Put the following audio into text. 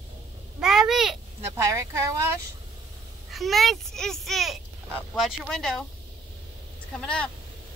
Bobby. The pirate car wash? How much is it? Watch your window. It's coming up.